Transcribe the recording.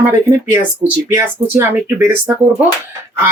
আমার এখানে পেঁয়াজ কুচি আমি একটু বেরেস্তা করব।